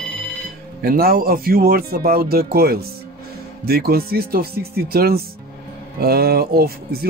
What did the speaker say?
And now a few words about the coils. They consist of 60 turns of